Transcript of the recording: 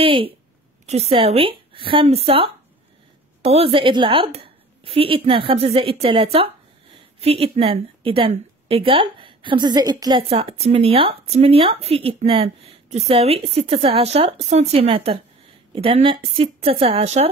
T تساوي 5 طول زائد العرض في 2، 5 زائد 3 في 2، إذا égal 5 زائد 3 8، 8 في 2 تساوي 16 سنتيمتر. إذا 16.